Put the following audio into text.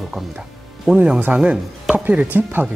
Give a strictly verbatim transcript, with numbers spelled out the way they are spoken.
볼 겁니다. 오늘 영상은 커피를 딥하게.